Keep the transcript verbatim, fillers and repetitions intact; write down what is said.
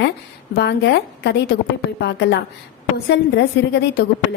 வாங்க கதை தொகுப்பை போய் பார்க்கலாம். பொசல்ன்ற சிறுகதை தொகுப்புல.